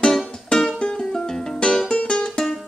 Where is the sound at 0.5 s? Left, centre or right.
Centre.